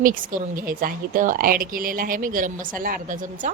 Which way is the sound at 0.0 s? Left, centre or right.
Right.